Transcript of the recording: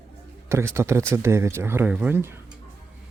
339 гривень.